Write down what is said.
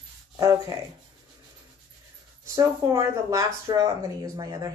Okay. So for the last row, I'm going to use my other